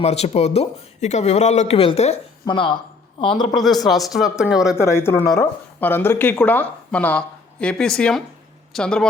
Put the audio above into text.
మర్చిపోవద్దు. ఇక వివరాల్లోకి వెళ్తే మన ఆంధ్రప్రదేశ్ రాష్ట్ర వ్యాప్తంగా ఎవరైతే రైతులు ఉన్నారో వారందరికీ కూడా మన ఏపీ సీఎం చంద్రబాబు.